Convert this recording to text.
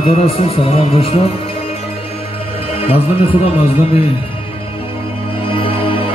Ҳастам, саломат бошед. Аз номи худам, аз номи.